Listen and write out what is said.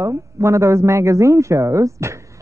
One of those magazine shows.